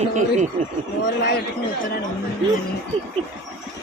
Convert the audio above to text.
నోరులాగా పెట్టుకుని వస్తున్నాడు.